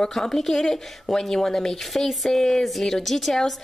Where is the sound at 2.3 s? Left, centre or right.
Centre.